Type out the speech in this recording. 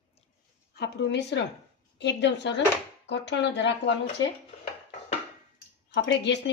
આપણું મિશ્રણ એકદમ સરસ કઠણ જ રાખવાનું છે. આપણે ગેસની